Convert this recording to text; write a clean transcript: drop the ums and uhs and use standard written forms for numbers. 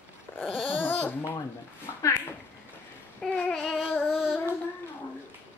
I said mine then.